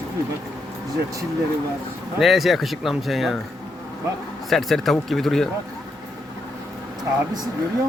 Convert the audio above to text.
Bak güzel çilleri var. Bak, Neyse yakışıklı amcan ya. Bak Serseri tavuk gibi duruyor. bak. Abisi görüyor.